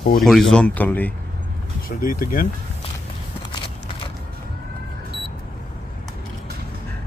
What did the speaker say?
Horizontally. Shall I do it again?